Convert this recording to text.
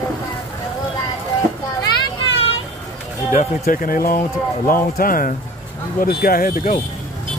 They're definitely taking a long time. Where this guy had to go.